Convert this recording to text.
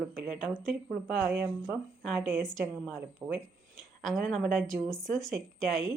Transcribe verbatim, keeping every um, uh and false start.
പുളിപ്പില്ല കേട്ടോ. ഒത്തിരി പുളിപ്പാകുമ്പം ആ ടേസ്റ്റ് അങ്ങ് മാറിപ്പോവേ. അങ്ങനെ നമ്മുടെ ജ്യൂസ് സെറ്റായി.